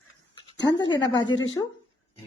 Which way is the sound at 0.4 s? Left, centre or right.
Centre.